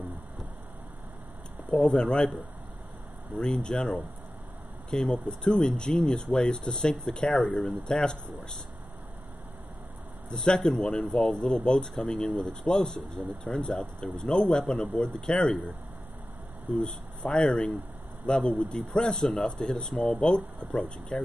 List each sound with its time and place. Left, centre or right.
1.7 s speech: centre
3.3 s speech: left
4.9 s speech: left
10.3 s speech: centre
16.7 s speech: left
19.1 s speech: centre